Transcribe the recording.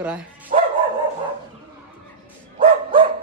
रहा है।